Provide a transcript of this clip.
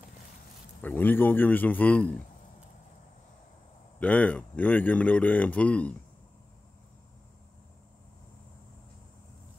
Like, when you gonna give me some food? Damn, you ain't give me no damn food.